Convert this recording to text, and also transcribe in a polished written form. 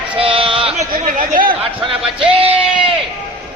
825.